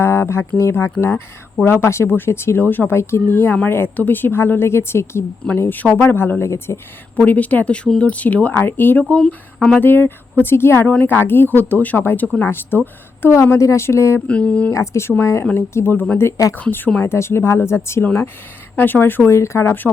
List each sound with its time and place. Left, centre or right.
0.0 s speech: left
5.5 s speech: left
7.2 s speech: left
9.0 s speech: centre
9.8 s speech: left
13.3 s speech: left
14.3 s speech: centre
14.7 s speech: left
19.3 s speech: left